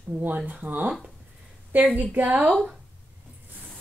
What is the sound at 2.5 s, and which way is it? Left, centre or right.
Speech, centre.